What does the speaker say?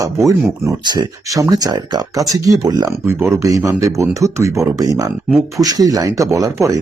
বউয়ের মুখ নড়ছে, সামনে চায়ের কাপ। কাছে গিয়ে বললাম, তুই বড় বেঈমান রে বন্ধু, তুই বড় বেঈমান। মুখ ফুসকে এই লাইনটা বলার পরে।